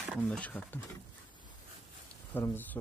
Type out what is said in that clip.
Onu da çıkarttım. Farımızı.